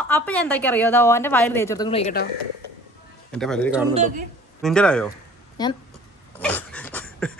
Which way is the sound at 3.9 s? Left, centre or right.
Right.